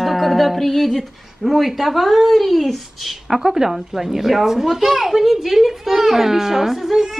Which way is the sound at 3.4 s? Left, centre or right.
Centre.